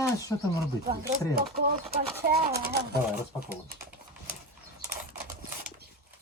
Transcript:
А що там робити? Стріл. Розпаковка чек. Давай, розпаковуй.